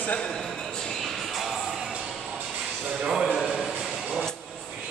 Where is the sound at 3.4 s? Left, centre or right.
Centre.